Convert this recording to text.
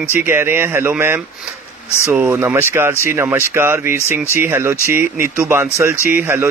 जी कह रहे हैं हेलो मैम, सो नमस्कार जी, नमस्कार। वीर सिंह जी हेलो जी। नीतू बांसल जी हेलो।